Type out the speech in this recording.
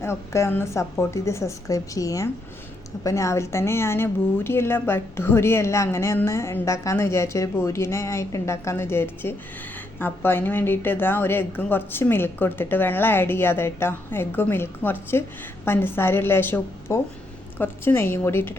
ഒക്കെ ഒന്ന് സപ്പോർട്ട് ചെയ്ത് സബ്സ്ക്രൈബ് ചെയ്യാം. അപ്പോൾ രാവിലെ തന്നെ ഞാൻ ഭൂരിയല്ല ഭട്ടൂരിയല്ല അങ്ങനെ ഒന്ന് ഉണ്ടാക്കാമെന്ന് വിചാരിച്ചു, ഒരു ഭൂരിനെ ആയിട്ട് ഉണ്ടാക്കാമെന്ന് വിചാരിച്ച്. അപ്പോൾ അതിന് വേണ്ടിയിട്ട് ഇതാ ഒരു എഗ്ഗും കുറച്ച് മിൽക്ക് കൊടുത്തിട്ട് വെള്ളം ആഡ് ചെയ്യാതെ കേട്ടോ, എഗ്ഗും മിൽക്കും കുറച്ച് പഞ്ചസാര ലേശം ഉപ്പും കുറച്ച് നെയ്യും കൂടി ഇട്ടിട്ട്.